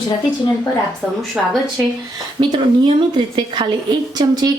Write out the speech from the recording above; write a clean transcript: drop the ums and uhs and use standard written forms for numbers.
Gujarati channel પર આપ સૌનું સ્વાગત છે. મિત્રો, નિયમિત રીતે ખાલી એક ચમચી.